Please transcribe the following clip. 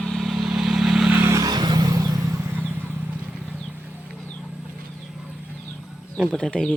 Ayan, punta tayo dito.